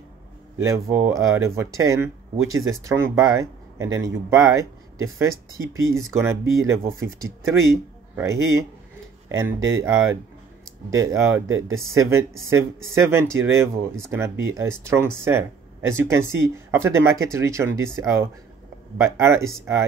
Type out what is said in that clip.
level 10, which is a strong buy, and then you buy. The first TP is gonna be level 53 right here, and the 70 level is gonna be a strong sell. As you can see, after the market reach on this by RSI.